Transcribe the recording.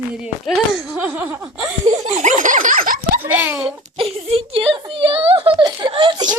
Veriyorum. Ne? Ezik yazıyor.